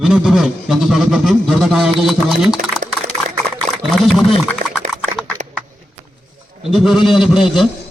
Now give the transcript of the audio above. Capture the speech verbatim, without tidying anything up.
विनोद दुबे यांचं स्वागत करतील. जोरदार टाळ्या वाजवायच्या सर्वांनी. राजेश भोपे, संदीप गोरोले यांनी पुढे यायचं.